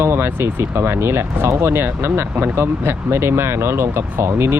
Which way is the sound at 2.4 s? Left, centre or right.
Right.